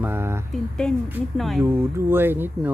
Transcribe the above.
มา ตื่นเต้นนิดหน่อย อยู่ด้วยนิดหน่อย.